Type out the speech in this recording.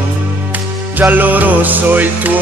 Giallo rosso il tuo.